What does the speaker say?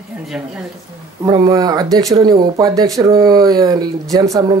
8 ಜನ. ಮೇಡಮ್, ಅಧ್ಯಕ್ಷರು ನೀವು, ಉಪಾಧ್ಯಕ್ಷರು ಜೆಂಟ್ಸ್ ಮೇಡಮ್?